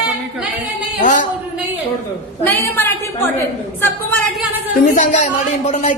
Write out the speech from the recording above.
नहीं है, नहीं है, मैं बोल रही हूँ, नहीं है, नहीं है मराठी इम्पोर्टेंट. सबको मराठी आना जरूरी. तुम्ही सांगा, मराठी इम्पॉर्टंट आहे.